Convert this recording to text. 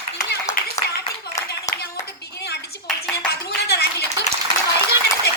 ഇനി അങ്ങോട്ട് ഇത് സ്റ്റാർട്ടിംഗ് പോയിന്റ് ആണ്. ഇനി അങ്ങോട്ട് ബിഗിനിങ് അടിച്ച് പൊളിച്ച് ഞാൻ 13-ാമത്തെ റാങ്കിലെത്തും. ഇനി വൈകാതെ തന്നെ.